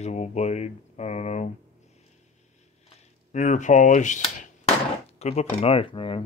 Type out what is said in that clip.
Usable blade. I don't know. Mirror polished. Good looking knife, man.